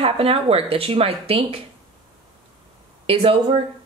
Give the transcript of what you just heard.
Happen at work that you might think is over.